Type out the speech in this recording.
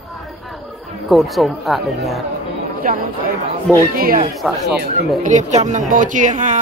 កូនសូមអនុញ្ញាត ចង់ស្អី បូជាសាកសពអ្នក រៀបចំនឹងបូជាហើយ។